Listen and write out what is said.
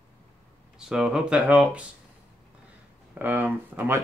So hope that helps. I might